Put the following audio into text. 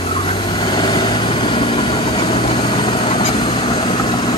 (no speech)